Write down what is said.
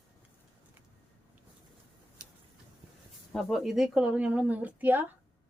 അപ്പോൾ ഇത് കളർ നമ്മൾ നിർത്തിയ.